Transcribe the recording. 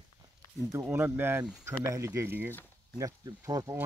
İndi ona mən köməklik eləyim. Nə torpaq.